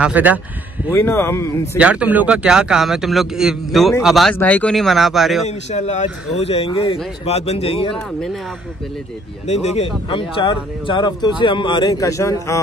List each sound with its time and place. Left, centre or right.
0.0 s speech: centre
0.9 s speech: centre
1.8 s speech: centre
5.5 s speech: centre
9.5 s speech: centre